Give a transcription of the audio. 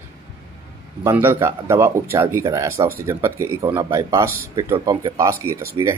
बंदर का दवा उपचार भी कराया। श्रावस्ती जनपद के इकौना bypass petrol pump के पास की ये तस्वीरें।